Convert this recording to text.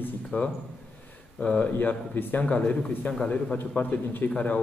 Fizică, iar cu Cristian Galeriu, Cristian Galeriu face parte din cei care au